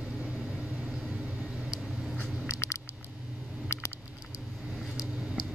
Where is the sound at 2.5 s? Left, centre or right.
Left.